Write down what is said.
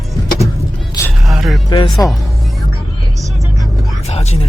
차를 빼서 사진을.